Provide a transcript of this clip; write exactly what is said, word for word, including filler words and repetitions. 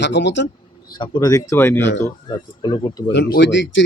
থাকা মতন। সাঁকোটা দেখতে পাইনি হয়তো, ফলো করতে পারিনি। কারণ ওই দিক থেকে।